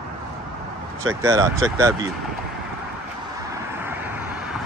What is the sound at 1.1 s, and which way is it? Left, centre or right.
Speech, centre.